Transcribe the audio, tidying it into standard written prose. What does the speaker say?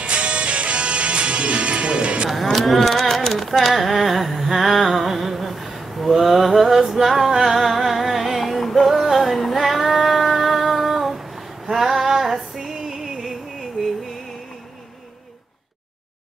I'm found, was blind, but now I see.